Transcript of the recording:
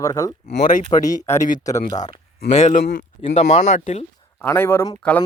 அவர்கள் முறைப்படி அறிவித்திருந்தார். மேலும் இந்த மாநாட்டில் அனைவரும் கலந்து.